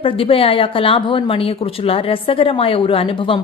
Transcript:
പ്രതിഭയായ കലാഭവൻ മണിയെക്കുറിച്ചുള്ള രസകരമായ ഒരു അനുഭവം.